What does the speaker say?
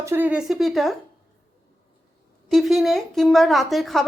চচ্চড়ি রেসিপিটা টিফিনে কিংবা রাতের খাবার।